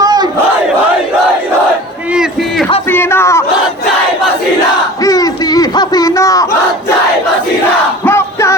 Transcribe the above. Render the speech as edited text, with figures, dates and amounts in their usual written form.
হই হই রই রই। সি হাসিনা। লজ্জায় বাঁচি না। সি হাসিনা। লজ্জায় বাঁচি না। লজ্জা।